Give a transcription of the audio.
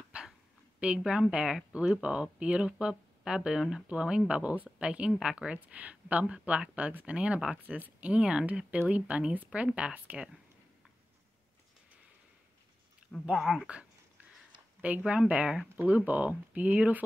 Big Brown Bear, Blue Bull, Beautiful Baboon, Blowing Bubbles, Biking Backwards, Bump Black Bugs, Banana Boxes, and Billy Bunny's Bread Basket. Bonk. Big Brown Bear, Blue Bull, Beautiful